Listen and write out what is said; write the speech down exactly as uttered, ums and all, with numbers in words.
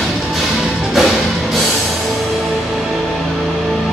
(no speech)